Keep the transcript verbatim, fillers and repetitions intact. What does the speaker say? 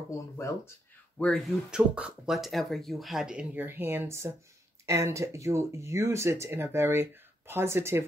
Own wealth, where you took whatever you had in your hands and you use it in a very positive.